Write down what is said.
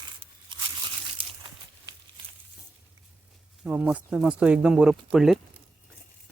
मस्त मस्त एकदम बोरं पडलेत.